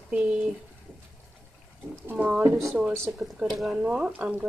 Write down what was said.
අපි මාළු සෝස් එකතු කරගන්නවා. I'm